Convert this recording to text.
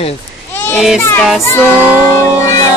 Estas son.